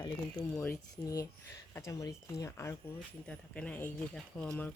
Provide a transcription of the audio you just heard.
তাহলে কিন্তু মরিচ নিয়ে, কাঁচা মরিচ নিয়ে আর কোনো চিন্তা থাকে না। এই যে দেখো আমার।